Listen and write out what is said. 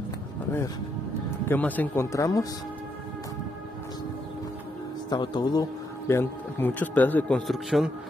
A ver, ¿qué más encontramos? Está todo. Vean, muchos pedazos de construcción.